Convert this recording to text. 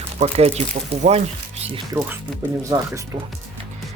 Пакетів пакувань всіх трьох ступенів захисту.